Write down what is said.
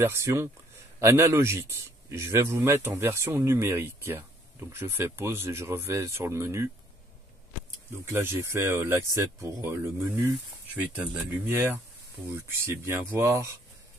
Version analogique. Je vais vous mettre en version numérique. Donc je fais pause et je refais sur le menu. Donc là j'ai fait l'accès pour le menu. Je vais éteindre la lumière pour que vous puissiez bien voir.